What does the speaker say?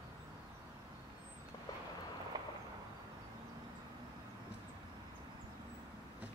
(no speech)